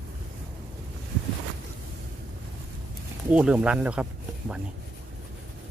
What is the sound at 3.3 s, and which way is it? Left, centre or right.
Speech, centre.